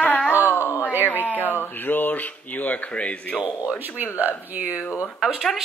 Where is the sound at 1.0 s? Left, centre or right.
Left.